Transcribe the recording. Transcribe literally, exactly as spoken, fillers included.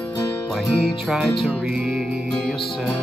Why he tried to reassemble.